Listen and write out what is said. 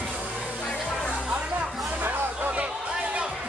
Go, go.